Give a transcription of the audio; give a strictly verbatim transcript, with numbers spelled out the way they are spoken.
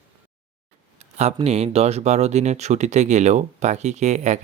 আপনি দশ বারো দিনের ছুটিতে গেলেও পাখিকে একা।